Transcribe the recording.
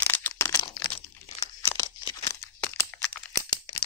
(no speech)